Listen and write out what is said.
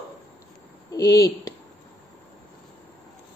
8.